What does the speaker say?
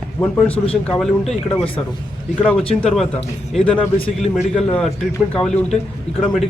One point solution కావాలి ఉంటే ఇక్కడ వస్తారు. ఇక్కడ వచ్చిన తర్వాత ఏదైనా basically medical treatment కావాలి ఉంటే ఇక్కడ మెడికల్.